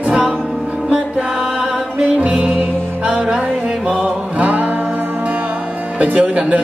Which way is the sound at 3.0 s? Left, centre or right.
Right.